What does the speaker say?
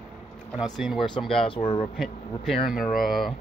And I seen where some guys were repairing their